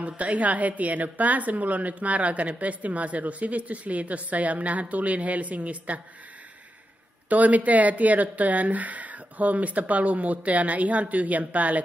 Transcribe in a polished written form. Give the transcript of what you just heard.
Mutta ihan heti en pääse. Mulla on nyt määräaikainen pesti Maaseudun Sivistysliitossa ja minähän tulin Helsingistä toimittajan ja tiedottajan hommista paluumuuttajana ihan tyhjän päälle.